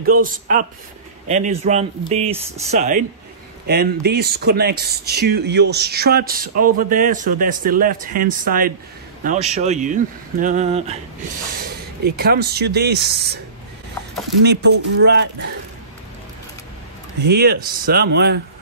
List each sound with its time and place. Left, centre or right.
0.0 s a man's voice: right
14.4 s speech: right
17.2 s speech: right